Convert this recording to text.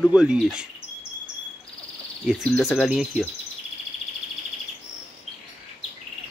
Do Golias. E é filho dessa galinha aqui, ó.